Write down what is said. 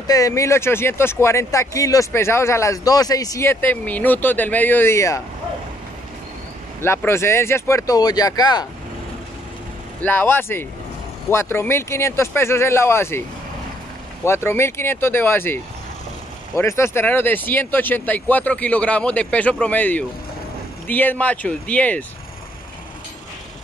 De 1840 kilos pesados a las 12:07 del mediodía. La procedencia es Puerto Boyacá. La base, 4.500 pesos en la base. 4.500 de base. Por estos terneros de 184 kilogramos de peso promedio. 10 machos, 10.